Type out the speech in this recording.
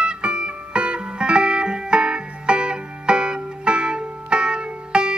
(no speech)